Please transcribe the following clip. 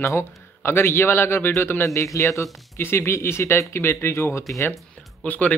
ना हो। अगर ये वाला अगर वीडियो तुमने देख लिया तो किसी भी इसी टाइप की बैटरी जो होती है उसको।